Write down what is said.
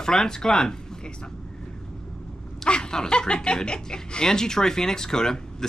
Florence Clan. Okay, stop. I thought it was pretty good. Angie, Troy, Phoenix, Coda, the